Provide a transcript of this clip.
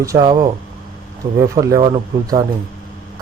પોઈચા આવો તો વેફર લેવાનું ભૂલતા નહીં.